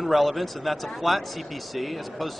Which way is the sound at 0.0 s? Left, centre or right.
Centre.